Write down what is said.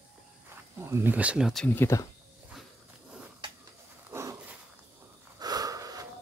Oh, ini guys, lewat sini kita.